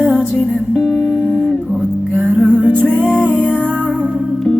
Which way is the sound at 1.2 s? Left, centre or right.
Left.